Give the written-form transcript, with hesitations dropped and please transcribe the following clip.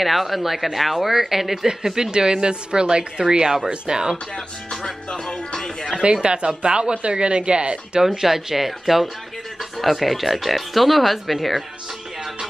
Out in like an hour, and I've been doing this for like 3 hours now. I think that's about what they're gonna get. Don't judge it. Don't, okay, judge it. Still no husband here.